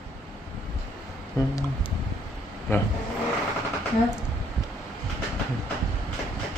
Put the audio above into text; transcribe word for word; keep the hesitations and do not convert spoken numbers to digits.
อืม นะ ฮะ